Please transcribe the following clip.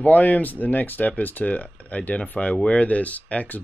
Volumes, the next step is to identify where this X